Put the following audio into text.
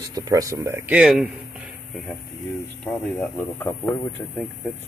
To press them back in, we have to use probably that little coupler, which I think fits.